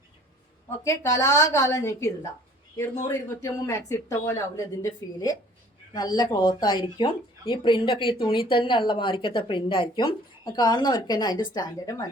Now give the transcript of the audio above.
Okay, കലാകാലം ഞങ്ങൾക്ക് ഇതിടാം. 200 250 maxi ഇട്ട പോലെ ആവില്ല ഇതിന്റെ ഫീല്. നല്ല ക്ലോത്ത് ആയിരിക്കും. ഈ പ്രിന്റൊക്കെ ഈ തുണി തന്നെ ഉള്ള മാതിരിക്കത്തെ പ്രിന്റ് ആയിരിക്കും. കാണുന്നവർക്ക് തന്നെ അതിന്റെ സ്റ്റാൻഡേർഡ്.